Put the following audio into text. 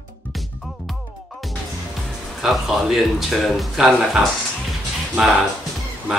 ครับขอเรียนเชิญท่านนะครับ มา